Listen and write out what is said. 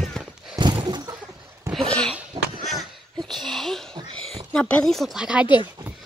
Okay. Okay. Now belly flip like I did.